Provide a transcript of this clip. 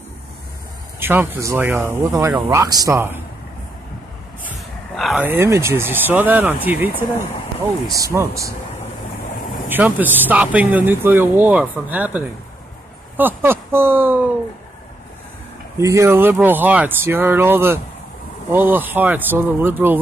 Trump is looking like a rock star. Wow, the images. You saw that on TV today? Holy smokes. Trump is stopping the nuclear war from happening. Ho, ho, ho. You hear the liberal hearts. You heard all the hearts, all the liberal